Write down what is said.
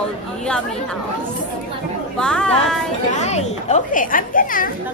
Yummy House. Bye! That's right. Okay, I'm gonna.